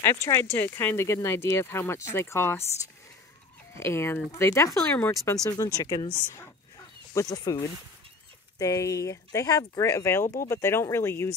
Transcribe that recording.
I've tried to kind of get an idea of how much they cost, and they definitely are more expensive than chickens with the food. They have grit available, but they don't really use